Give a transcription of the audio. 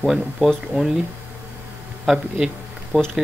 One post only, आप एक post के।